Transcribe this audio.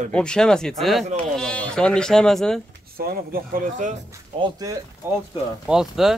Общий hammasi ketsa. Hammasini olgan. Soni nechta hammasini? Soni xudo xolasa 6 6 ta. 6 ta.